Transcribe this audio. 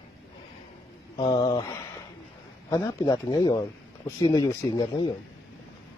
Hanapin natin ngayon kung sino yung singer na yun.